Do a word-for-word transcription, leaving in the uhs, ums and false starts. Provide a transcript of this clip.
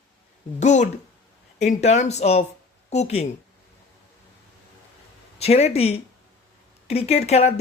good in terms of cooking. ছেলেটি cricket খেলার।